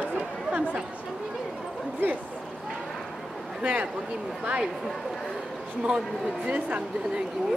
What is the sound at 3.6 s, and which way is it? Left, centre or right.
Speech, right.